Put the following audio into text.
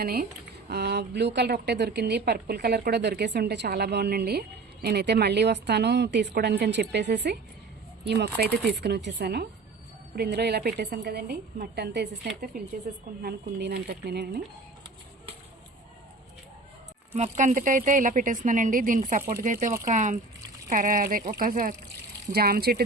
అని blue colour ఒకటే దొరికింది, పర్పుల్ కలర్ కూడా దొరికేసి ఉంటే చాలా బాగుండండి. నేనైతే మళ్ళీ వస్తాను తీసుకోవడానికి అని చెప్పేసి ఈ మొక్క అయితే తీసుకుని వచ్చేసాను. ఇప్పుడు ఇందులో ఇలా పెట్టేశాను కదండి, మట్టి అంతా వేసేసి అయితే ఫిల్ చేసేసుకుంటున్నాను కుండీని అంతటిని. నేను మొక్క అంతటా అయితే ఇలా పెట్టేస్తున్నానండి. దీనికి సపోర్ట్గా అయితే ఒక కర్ర, అదే ఒక జామ చెట్టు.